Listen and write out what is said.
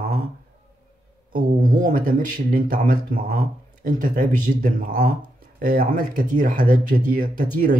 معاه وهو ما تمرش اللي انت عملت معاه، انت تعبت جدا معاه، عملت كتير حاجات جديدة كتيرة.